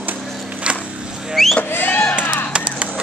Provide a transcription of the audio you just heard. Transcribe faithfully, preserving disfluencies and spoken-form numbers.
Yeah.